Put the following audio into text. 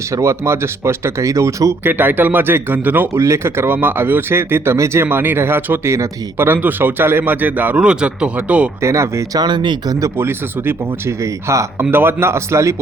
શરૂઆતમાં જ સ્પષ્ટ કહી દઉં છું કે ટાઇટલમાં જે ગંધનો ઉલ્લેખ કરવામાં આવ્યો છે તે તમે જે માની રહ્યા છો તે નથી, પરંતુ શૌચાલયમાં જે દારૂનો જથ્થો હતો તેના વેચાણની ગંધ પોલીસ સુધી પહોંચી ગઈ. હા, અમદાવાદના અસલાલી.